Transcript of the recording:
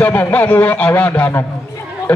Mo a mowɔ around ha no.